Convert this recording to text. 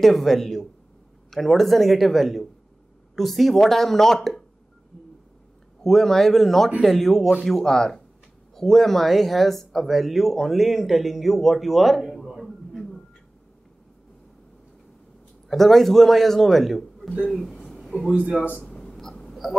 Value. And what is the negative value? To see what I am not. Who am I will not tell you what you are. Who am I has a value only in telling you what you are. Otherwise, who am I has no value. But then, who is the ask?